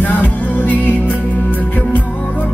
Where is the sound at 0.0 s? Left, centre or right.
Left.